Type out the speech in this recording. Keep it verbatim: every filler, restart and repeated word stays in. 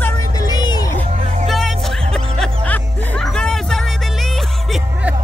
Are in the lead. Girls, girls are in the lead.